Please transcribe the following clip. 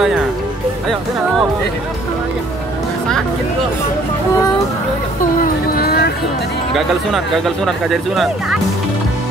Ayo, sunat. Oh. Sakit kok. Gagal sunat, gagal sunat, gak jadi sunat.